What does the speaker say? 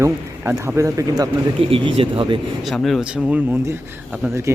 এবং ধাপে ধাপে কিন্তু আপনাদেরকে এগিয়ে যেতে হবে। সামনে রয়েছে মূল মন্দির, আপনাদেরকে।